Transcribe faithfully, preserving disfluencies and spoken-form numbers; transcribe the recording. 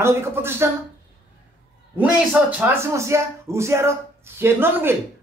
ଆଣବିକ ପ୍ରତିଷ୍ଠାନ। ଉଣେଇଶହ ଛୟାଅଶୀ ମସିହା ରୁଷିଆର ଚେର୍ନୋବିଲ।